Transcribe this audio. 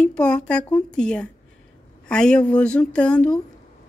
Não importa a quantia. Aí eu vou juntando.